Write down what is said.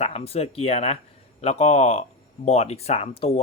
3 เสื้อเกียร์นะ แล้วก็บอร์ดอีก 3 ตัว